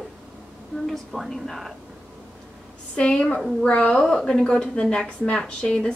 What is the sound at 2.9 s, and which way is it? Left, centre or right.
A woman's voice, left.